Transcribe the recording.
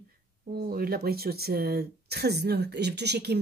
ولا بغيتو تخزنوه، جبتو شي.